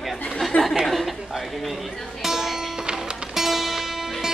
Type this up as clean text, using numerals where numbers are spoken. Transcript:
Again. Hang on. All right, give me an E.